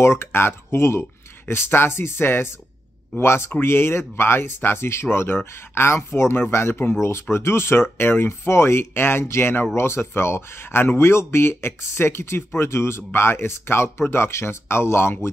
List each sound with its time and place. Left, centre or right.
0.0 s speech: left